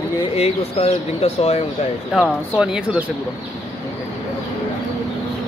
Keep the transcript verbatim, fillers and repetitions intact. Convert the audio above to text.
ये एक उसका जिनका सौ है उनका है। हाँ, सौ नहीं, एक सौ दस है पूरा।